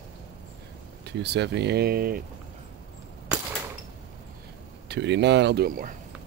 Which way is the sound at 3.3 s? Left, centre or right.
Centre.